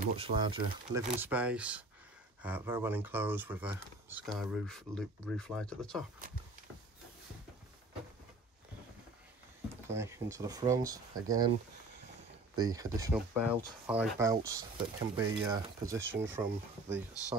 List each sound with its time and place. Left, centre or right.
0.0 s speech: centre
9.8 s speech: centre
12.7 s speech: centre